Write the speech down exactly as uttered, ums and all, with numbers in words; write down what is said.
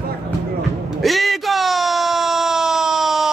I gol!